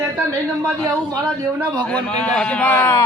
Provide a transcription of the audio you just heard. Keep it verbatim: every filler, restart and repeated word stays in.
નહીં નમવા દે આવું મારા દેવના ભગવાન કહી.